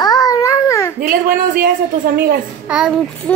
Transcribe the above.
Hola. Diles buenos días a tus amigas.